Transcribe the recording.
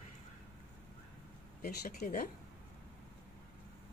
بالشكل ده.